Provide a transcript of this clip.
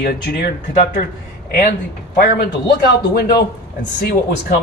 Engineer and conductor and the fireman to look out the window and see what was coming.